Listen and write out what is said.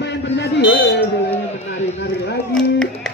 Yang terjadi? Oh, bolanya menari-nari lagi.